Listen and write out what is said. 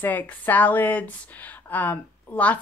Salads, lots